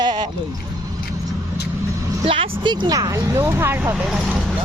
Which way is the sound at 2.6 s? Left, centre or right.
Right.